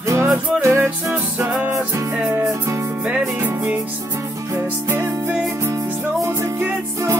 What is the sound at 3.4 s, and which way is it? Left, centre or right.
Music, right.